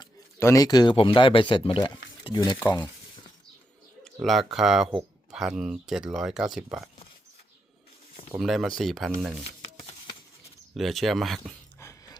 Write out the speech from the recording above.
ตอนนี้คือผมได้ใบเสร็จมาด้วย อยู่ในกล่อง ราคา 6,790 บาท ผมได้มา 4,100 เหลือเชื่อมาก